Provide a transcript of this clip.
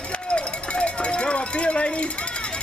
Let's go up here, ladies.